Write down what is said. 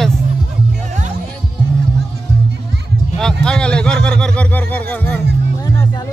Hágale, gor, gor, gor, gor, gor, gor, gor. Bueno, saludos.